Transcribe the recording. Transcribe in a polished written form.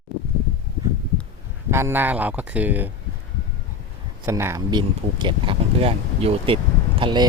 ด้านหน้าเราก็คือ สนามบินภูเก็ตครับเพื่อนๆ อยู่ติดทะเล